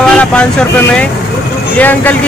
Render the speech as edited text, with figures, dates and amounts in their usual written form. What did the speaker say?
वाला 500 रुपये में। ये अंकल की।